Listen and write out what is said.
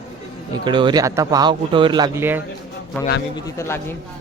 इकडे वरी आता पाहाव कुठं वर लागली आहे, मग आम्ही बी तिथं लागेन.